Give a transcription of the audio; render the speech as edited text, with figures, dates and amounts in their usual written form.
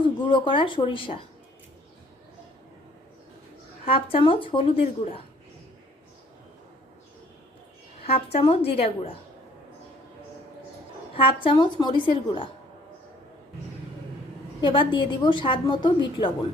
গুঁড়ো করা সরিষা, হাফ চামচ হলুদের গুঁড়া, হাফ চামচ জিরা গুঁড়া, হাফ চামচ মরিচের গুঁড়া। এবার দিয়ে দিব স্বাদ মতো বিট লবণ।